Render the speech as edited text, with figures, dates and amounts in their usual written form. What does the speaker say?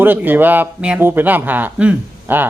ได้ตีว่า แม่น ปูเป็นน้ำหา